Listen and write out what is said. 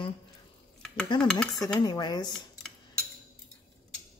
You're gonna mix it anyways.